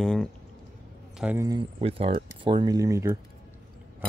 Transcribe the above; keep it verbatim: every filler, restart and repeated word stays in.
And tightening with our four millimeter.